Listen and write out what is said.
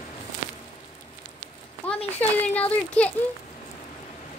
Want me to show you another kitten?